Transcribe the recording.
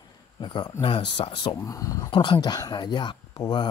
แล้วก็น่าสะสมค่อนข้างจะหายาก เพราะว่า